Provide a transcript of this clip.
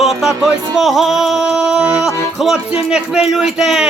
Та той свого, хлопці, не хвилюйте.